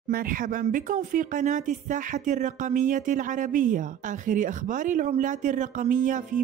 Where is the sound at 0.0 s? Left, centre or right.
Right.